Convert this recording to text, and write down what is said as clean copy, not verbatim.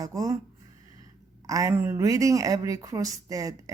I'm reading every cross that.